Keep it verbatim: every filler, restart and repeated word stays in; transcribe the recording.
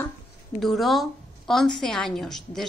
Duró once años, desde.